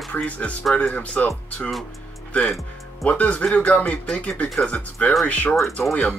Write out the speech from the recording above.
Priest is spreading himself too thin. What this video got me thinking, because it's very short, it's only a